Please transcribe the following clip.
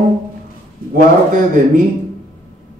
Guarde de mí.